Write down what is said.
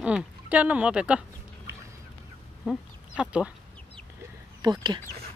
Ừ, cho nó mò về có. Ừ, hát tua. Buộc kìa.